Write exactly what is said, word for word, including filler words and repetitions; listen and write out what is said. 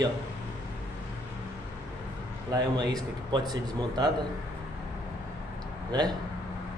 Ó. Lá é uma isca que pode ser desmontada, né?